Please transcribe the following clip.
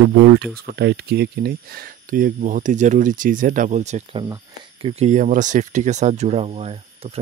Bolt है उसको tight किए कि नहीं। तो ये एक बहुत ही ज़रूरी चीज़ है डबल चेक करना, क्योंकि ये हमारा सेफ्टी के साथ जुड़ा हुआ है। तो।